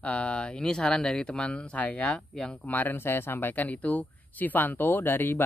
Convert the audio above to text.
Ini saran dari teman saya yang kemarin saya sampaikan, itu Sivanto dari